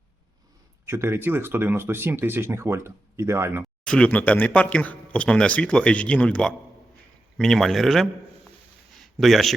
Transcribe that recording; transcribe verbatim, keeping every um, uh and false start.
чотири цілих сто дев'яносто сім тисячних вольта. Ідеально. Абсолютно темний паркінг, основне світло H D нуль два. Мінімальний режим. До ящика.